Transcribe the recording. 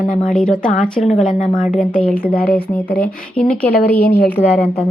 ಮಾಡಿ, ವ್ರತ ಆಚರಣೆಗಳನ್ನು ಮಾಡಿರಿ ಅಂತ ಹೇಳ್ತಿದ್ದಾರೆ ಸ್ನೇಹಿತರೆ. ಇನ್ನು ಕೆಲವರು ಏನು ಹೇಳ್ತಿದ್ದಾರೆ ಅಂತಂದರೆ.